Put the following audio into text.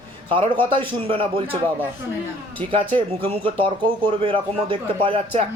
কারোর কথাই শুনবে না বলছে বাবা। ঠিক আছে, মুখে মুখে তর্কও করবে, এরকমও দেখতে পাওয়া যাচ্ছে।